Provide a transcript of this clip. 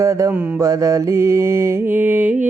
ಕದಂಬದಲ್ಲಿ.